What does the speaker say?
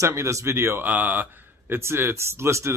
Sent me this video. It's listed